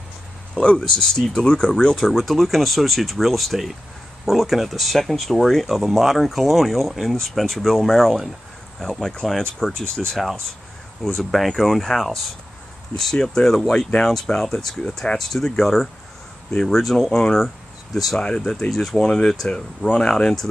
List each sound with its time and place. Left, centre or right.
0.6 s speech: centre
2.0 s speech: centre
15.1 s speech: centre
18.2 s speech: centre
18.9 s speech: centre